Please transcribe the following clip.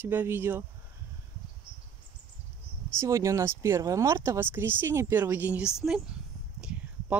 Себя видео. Сегодня у нас 1 марта, воскресенье, первый день весны.